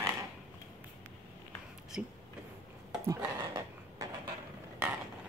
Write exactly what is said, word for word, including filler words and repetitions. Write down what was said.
See?